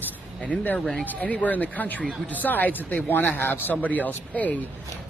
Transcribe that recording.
And in their ranks anywhere in the country who decides that they want to have somebody else pay.